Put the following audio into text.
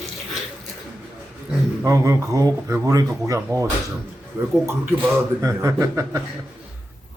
형, 그럼 그거 먹고 배부르니까 고기 안 먹어도 되죠? 왜 꼭 그렇게 받아들이냐?